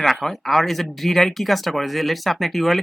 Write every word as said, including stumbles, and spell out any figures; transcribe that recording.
রাখা হয়। আর এই যে রিডাইরেক্ট কি কাজটা করে, যে লেটস আপনি একটা ইউআরএল।